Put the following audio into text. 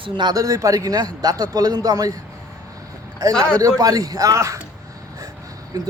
না ধরে পারি কিনা, দাঁত টাত পড়লে কিন্তু আমি এই না ধরেও পারি। কিন্তু।